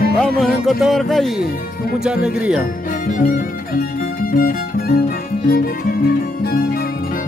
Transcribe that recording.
Vamos en Cotahuarcay, con mucha alegría.